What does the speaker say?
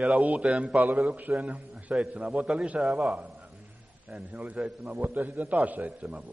Vielä uuteen palvelukseen 7 vuotta lisää vaan. Ensin oli 7 vuotta ja sitten taas 7 vuotta.